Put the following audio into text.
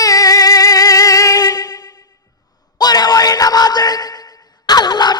ওরে ওই নামাজে আল্লাহ।